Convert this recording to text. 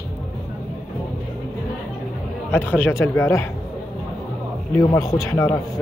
عاد خرجت البارح. اليوم الخوت حنا راه.